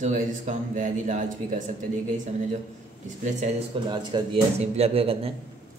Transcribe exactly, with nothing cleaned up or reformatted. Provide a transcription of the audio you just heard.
तो गाइस इसको हम वेरी लार्ज भी कर सकते हैं। देखिए हमने जो डिस्प्ले साइज इसको लार्ज कर दिया है। सिंपली आपको क्या करना है,